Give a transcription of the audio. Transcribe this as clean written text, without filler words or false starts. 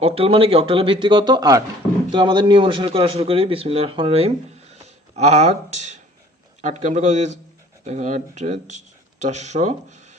Octal মানে কি? অক্টালের ভিত্তি কত? 8। তো আমাদের নিয়ম অনুসারে করা শুরু করি। বিসমিল্লাহির রহমানির রহিম। 8, 8কে আমরা কত দিয়ে দেখো, 8 400।